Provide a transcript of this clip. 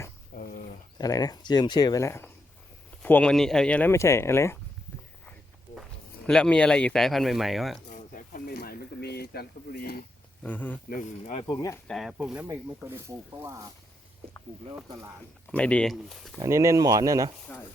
เออ อะไรนะลืมชื่อไปแล้ว พวงมันนี่อะไรไม่ใช่อะไรนะแล้วมีอะไรอีกสายพันธุ์ใหม่ๆวะ สายพันธุ์ใหม่ๆมันก็มีจันทบุรี อือฮึ หนึ่งอะไรพวกเนี้ยแต่พวกเนี้ยไม่ค่อยได้ปลูกเพราะว่าปลูกแล้วตลาด ไม่ดี อันนี้เน้นหมอนเนี่ยเนาะ ใช่